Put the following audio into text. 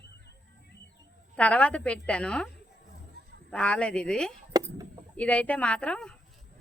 తర్వాత పెట్టాను, రాలేదు ఇది. ఇదైతే మాత్రం.